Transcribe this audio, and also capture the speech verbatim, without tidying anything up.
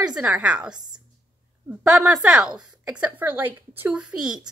In our house by myself, except for like two feet.